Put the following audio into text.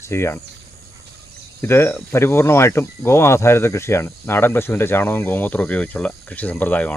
ചെയ്യുകയാണ്. ഇത് പരിപൂർണമായിട്ടും ഗോ ആധാരിത കൃഷിയാണ്. നാടൻ പശുവിന്റെ ചാണകവും ഗോമൂത്രവും ഉപയോഗിച്ചുള്ള കൃഷി സമ്പ്രദായമാണ്.